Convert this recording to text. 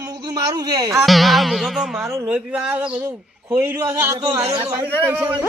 મુકું મારું છે. આ કાળ મોઢો તો મારું લોહી પીવા આવ્યો છે, બધું ખોઈ રહ્યો છે આ તો હાર્યો તો. પૈસા.